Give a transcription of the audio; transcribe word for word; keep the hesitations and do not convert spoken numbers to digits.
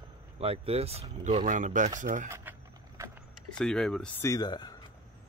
Like this, go around the backside so you're able to see that.